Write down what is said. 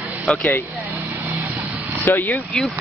Okay. So you